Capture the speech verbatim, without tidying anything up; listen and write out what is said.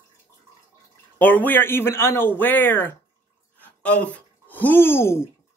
Or we are even unaware of who